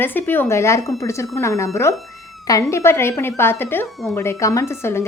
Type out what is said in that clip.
Recipe உங்கள் எல்லாருக்கும் பிடிச்சிருக்கும்னு நாங்கள் நம்புகிறோம். கண்டிப்பாக ட்ரை பண்ணி பார்த்துட்டு உங்களுடைய கமெண்ட்ஸை சொல்லுங்கள்.